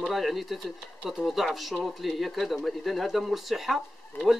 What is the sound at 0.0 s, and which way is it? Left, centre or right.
Speech, centre.